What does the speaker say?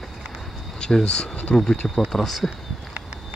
Через трубы теплотрассы.